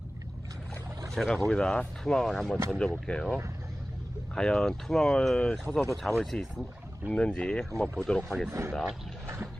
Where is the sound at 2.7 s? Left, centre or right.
Centre.